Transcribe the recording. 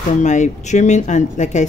From my trimming, and like I